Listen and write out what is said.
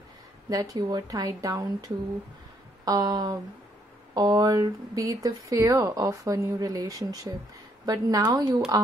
that you were tied down to, or be it the fear of a new relationship. But now you